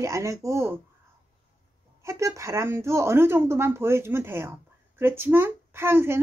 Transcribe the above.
안 하고 햇볕 바람도 어느 정도만 보여주면 돼요. 그렇지만 파랑새는